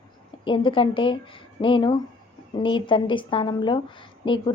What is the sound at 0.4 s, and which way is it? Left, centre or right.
Speech, left.